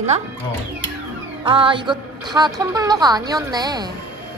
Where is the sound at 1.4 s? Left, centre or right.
Centre.